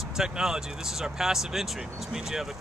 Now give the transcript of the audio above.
Technology. This is our passive entry, which means you have a